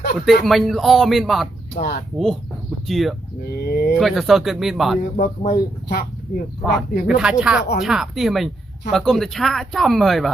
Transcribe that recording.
ឧតិមិញល្អមានបាទ។ បាទ។ អូ ជា នេះ ស្គាល់សរសើរគិតមានបាទ។ បើក្មីឆាក់ទៀត បាទ គេថាឆាកឆាកផ្ទះមិញបើគុំតែឆាកចំហើយបាទ។